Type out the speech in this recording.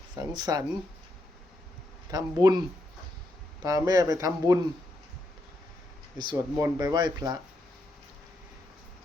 สังสรรค์ ทำบุญ พาแม่ไปทำบุญ ไปสวดมนต์ไปไหว้พระ